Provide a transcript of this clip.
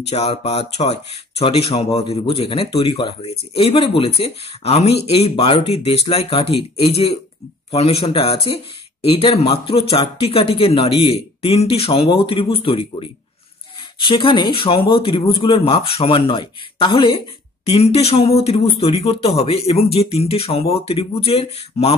4, 5, 6, 6টি সমবাহু ত্রিভুজ এখানে তৈরি করা হয়েছে। এইবারে বলেছে আমি এই 12টি দেশলাই কাঠির এই যে ফরমেশনটা আছে এইটার মাত্র 4টি কাঠিকে নাড়িয়ে 3টি সমবাহু ত্রিভুজ তৈরি করি। সেখানে সমবাহু ত্রিভুজগুলোর মাপ সমান নয়, তাহলে 3টে সমবাহু ত্রিভুজ তৈরি করতে হবে এবং যে 3টে সমবাহু ত্রিভুজের মাপ